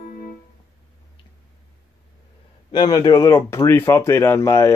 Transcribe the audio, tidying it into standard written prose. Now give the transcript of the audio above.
Then I'm going to do a little brief update on my